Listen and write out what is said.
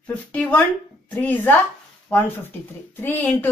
51 3 is a 153. 3 into